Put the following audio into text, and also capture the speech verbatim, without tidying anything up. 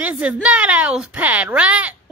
This is Night Owl's pad, right?